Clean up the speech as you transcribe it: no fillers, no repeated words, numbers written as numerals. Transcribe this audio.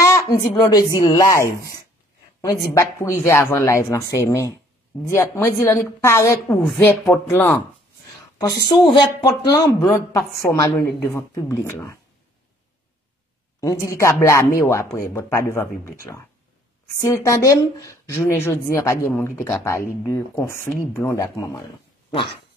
M di Blondedy live. Mwen di bat pou rive avan live lan fèmen. Mwen di l annik parèt ouvè pòt lan. Paske si w ouvè pòt lan, Blonde pap fè w malonèt devan piblik lan. M di li ka blame w aprè, but pa devan piblik lan. Si l tande m, jounen jodi an pa gen moun ki te ka pale de konfli Blonde ak manman l.